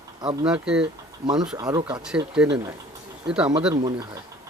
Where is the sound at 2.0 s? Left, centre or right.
Centre.